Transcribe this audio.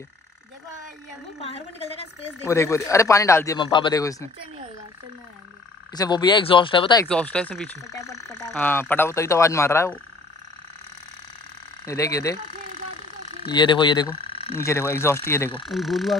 देखो ये वो बाहर को निकल जाएगा, स्पेस। वो देखो, अरे पानी डाल दिया पापा, देखो इसने। नहीं होगा, चलने रहने। इसे वो भी है, एग्जॉस्ट है, पता है एग्जॉस्ट है इसमें पीछे। फटाफट फटाफट। हाँ फटाफट, तभी तो आवाज मार रहा है वो। ये देख, ये देख, ये देखो, ये देखो, नीचे देखो एग्जॉस्ट, ये देखो।